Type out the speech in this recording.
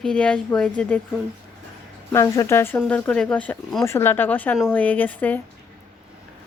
ফিরে আসবো। এই যে দেখুন, মাংসটা সুন্দর করে মশলাটা কষানো হয়ে গেছে।